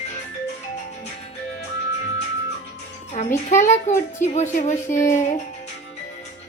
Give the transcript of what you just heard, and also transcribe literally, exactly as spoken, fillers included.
আমি খেলা করছি বসে বসে।